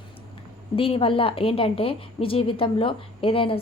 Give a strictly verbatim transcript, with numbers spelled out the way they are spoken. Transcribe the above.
దీనివల్ల ఏంటంటే మీ జీవితంలో ఏదైనా.